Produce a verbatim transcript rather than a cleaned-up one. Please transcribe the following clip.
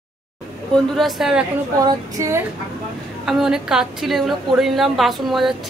বন্ধুরা, স্যার এখনো পড়াচ্ছে, আমি অনেক কাজ ছিল এগুলো করে নিলাম, বাসন মাজাচ্ছি।